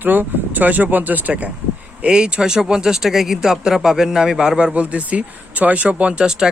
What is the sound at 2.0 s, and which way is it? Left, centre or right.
Speech, centre.